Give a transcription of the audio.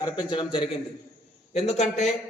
అర్పించడం జరిగింది. ఎందుకంటే